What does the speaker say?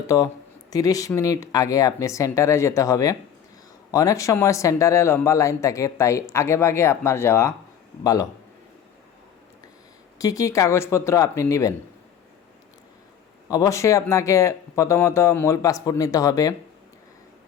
তো 30 মিনিট আগে আপনি সেন্টারে যেতে হবে। অনেক সময় সেন্টারে লম্বা লাইন থাকে, তাই আগেভাগে আপনার যাওয়া ভালো। কী কী কাগজপত্র আপনি নেবেন? অবশ্যই আপনাকে প্রথমত মূল পাসপোর্ট নিতে হবে।